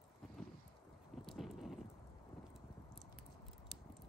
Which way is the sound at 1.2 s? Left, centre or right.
Centre.